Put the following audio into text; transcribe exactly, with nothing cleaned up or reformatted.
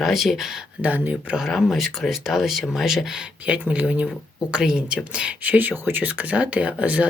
Наразі даною програмою скористалося майже п'ять мільйонів українців. Що ще хочу сказати, за